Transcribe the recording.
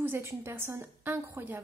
Vous êtes une personne incroyable.